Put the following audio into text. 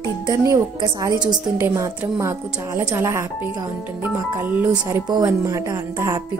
ఇద్దరిని ఒక్కసారి చూస్తుంటే మాత్రం మాకు చాలా చాలా హ్యాపీగా ఉంటుంది. మా కళ్ళు సరిపోవన్నమాట, అంత హ్యాపీగా.